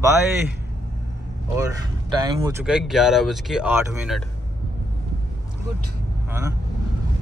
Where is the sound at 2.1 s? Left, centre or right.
Centre.